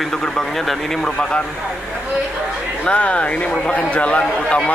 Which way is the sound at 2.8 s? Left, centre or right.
Left.